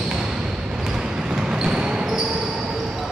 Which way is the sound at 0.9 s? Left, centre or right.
Centre.